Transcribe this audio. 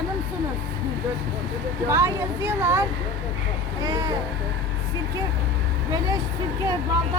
Canımsınız. Bana yazıyorlar. Sirke, beleş sirke baldan.